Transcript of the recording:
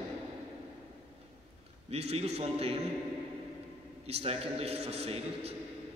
Wie viel von dem ist eigentlich verfehlt?